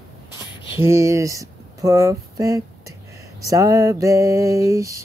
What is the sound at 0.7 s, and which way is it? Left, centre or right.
Speech, centre.